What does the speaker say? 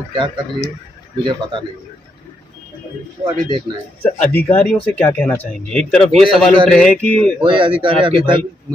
क्या कर लिए मुझे पता नहीं है, तो अभी देखना है। सर, अधिकारियों से क्या कहना चाहेंगे? एक तरफ ये सवाल उठ रहे हैं कि कोई अधिकारी अभी तक।